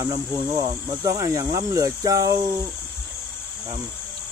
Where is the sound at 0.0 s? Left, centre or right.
Right.